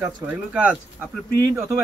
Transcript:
কাজ করা, এগুলো কাজ আপনার প্রিন্ট অথবা।